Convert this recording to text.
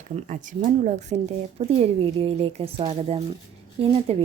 അച്ചുമോൻ വ്ളോഗ്സിന്റെ പുതിയൊരു വീഡിയോയിലേക്ക് സ്വാഗതം. ഇന്നത്തെ